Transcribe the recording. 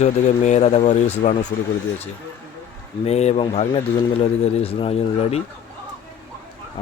ওদিকে মেয়েরা দেখো রিলস বানানো শুরু করে দিয়েছে। মেয়ে এবং ভাগ্নে দুজন মিলে ওদিকে রিলস বানানোর জন্য রেডি।